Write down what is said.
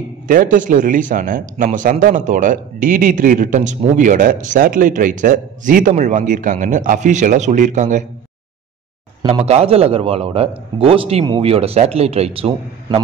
தேட்டர்ஸில் release ஆன நம்ம சந்தானத்தோட DD3 returns மூவியோட சேட்டலைட் ரைட்ஸை ஜீ தமிழ் வாங்கியிருக்காங்கன்னு அஃபீஷியலாக சொல்லியிருக்காங்க. நம்ம காஜல் அகர்வாலோட கோஸ்டி மூவியோட சேட்டலைட் ரைட்ஸும் நம்ம